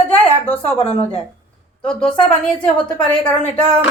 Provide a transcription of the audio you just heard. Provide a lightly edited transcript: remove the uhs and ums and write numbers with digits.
যায় আর দোসাও বানানো যায়। তো দোসা বানিয়েছে হতে পারে, কারণ এটা।